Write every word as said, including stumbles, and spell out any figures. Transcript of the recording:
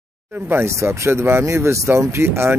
Proszę Państwa, przed Wami wystąpi Ania.